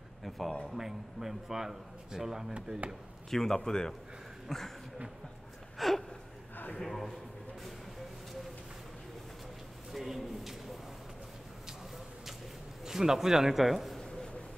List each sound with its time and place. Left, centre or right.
0.7 s a man's voice: centre
2.5 s speech: right
3.3 s speech: centre
5.8 s gasp: centre
6.8 s a man's voice: centre
9.9 s a sound: centre
12.8 s a man's voice: centre